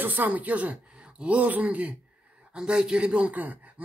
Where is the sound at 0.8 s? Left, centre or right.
Centre.